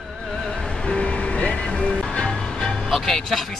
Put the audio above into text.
Okay, traffic.